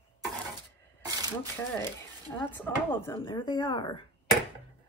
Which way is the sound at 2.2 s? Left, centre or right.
Centre.